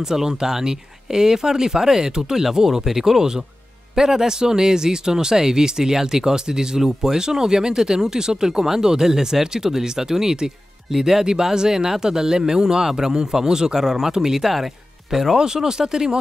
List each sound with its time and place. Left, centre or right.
0.1 s speech: centre